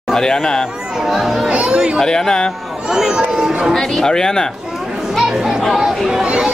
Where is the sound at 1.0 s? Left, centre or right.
Centre.